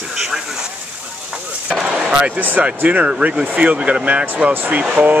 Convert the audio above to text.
All right, this is our dinner at Wrigley Field. We got a Maxwell Street pole.